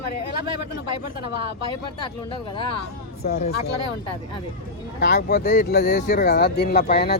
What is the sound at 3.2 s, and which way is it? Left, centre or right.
Speech, left.